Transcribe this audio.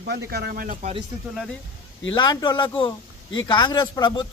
ఇబ్బందికరమైన పరిస్థితి ఉన్నది. ఇలాంటి వాళ్లకు ఈ కాంగ్రెస్ ప్రభుత్వం.